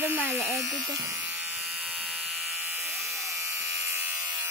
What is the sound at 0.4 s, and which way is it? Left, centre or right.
Speech, centre.